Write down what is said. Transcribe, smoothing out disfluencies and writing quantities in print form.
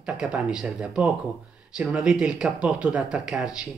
Attaccapanni serve a poco se non avete il cappotto da attaccarci.